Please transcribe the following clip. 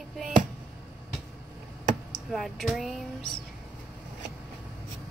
My dreams.